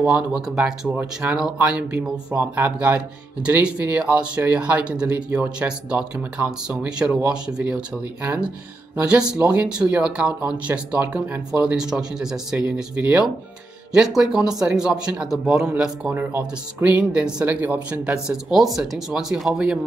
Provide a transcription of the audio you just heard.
Everyone, welcome back to our channel. I am Bimal from AppGuide. In today's video, I'll show you how you can delete your chess.com account, so make sure to watch the video till the end. Now just log into your account on chess.com and follow the instructions as I say in this video. Just click on the settings option at the bottom left corner of the screen, then select the option that says all settings. Once you hover your